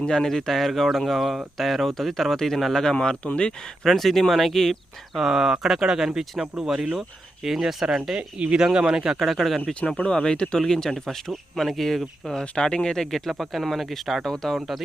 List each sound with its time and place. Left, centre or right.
0.1 s speech: centre
2.9 s speech: left
3.8 s speech: centre
5.2 s speech: centre
7.4 s speech: centre
8.1 s speech: right
9.1 s speech: centre
10.0 s speech: left; by 12.3 s centre
12.3 s speech: centre